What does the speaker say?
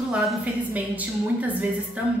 Lado, infelizmente, muitas vezes também.